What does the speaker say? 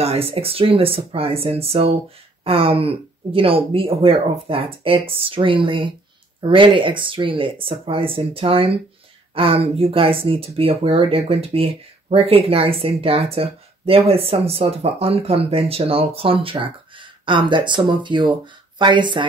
Guys, extremely surprising. So, be aware of that. Extremely, really extremely surprising time. You guys need to be aware they're going to be recognizing that there was some sort of an unconventional contract that some of you fire sign.